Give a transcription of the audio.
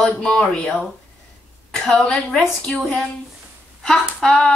Mario. Come and rescue him. Ha ha!